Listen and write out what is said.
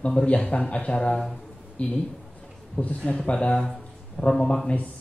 Memeriahkan acara ini, khususnya kepada Romo Magnis